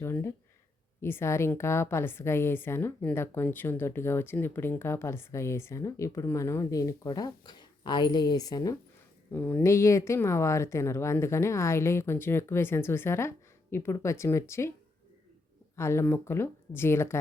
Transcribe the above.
చూడండి, ఈసారి ఇంకా పలసగా వేసాను. ఇందాక కొంచెం దొడ్డుగా వచ్చింది, ఇప్పుడు ఇంకా పలసగా వేసాను. ఇప్పుడు మనం దీనికి కూడా ఆయిల్ వేసాను. నెయ్యి అయితే మా వారు తినరు, అందుకని ఆయిల్ కొంచెం ఎక్కువ వేసాను చూసారా. ఇప్పుడు పచ్చిమిర్చి, అల్లం ముక్కలు, జీలకర్ర.